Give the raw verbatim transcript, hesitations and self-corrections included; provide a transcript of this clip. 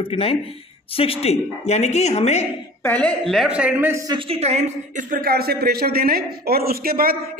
fifty nine, sixty, यानी कि हमें पहले लेफ्ट साइड में सिक्सटी टाइम्स इस प्रकार से प्रेशर देना है और उसके बाद।